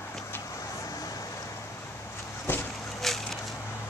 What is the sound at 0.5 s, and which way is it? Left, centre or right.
Vehicle, left.